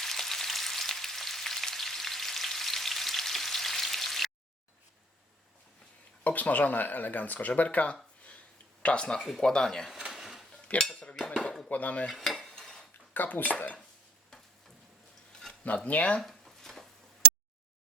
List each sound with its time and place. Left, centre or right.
0.0 s frying: centre
6.2 s speech: left; by 9.9 s centre
10.1 s a sound: centre
10.7 s speech: left
12.1 s stir: centre
13.1 s speech: left
15.3 s a sound: centre
15.6 s speech: left
16.2 s a sound: centre